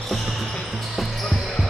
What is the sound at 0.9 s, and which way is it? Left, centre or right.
Basketball bounce, centre.